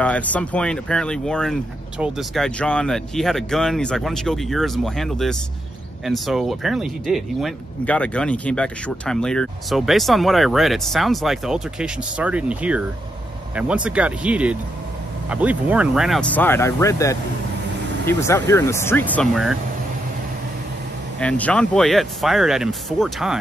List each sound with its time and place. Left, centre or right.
0.0 s speech: centre
21.2 s speech: centre